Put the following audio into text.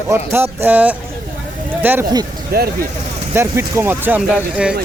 অর্থাৎ 1.5 fit, 1.5 fit, 1.5 fit কমাচ্ছে। আমরা।